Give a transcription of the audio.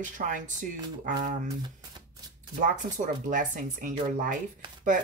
Trying to block some sort of blessings in your life. But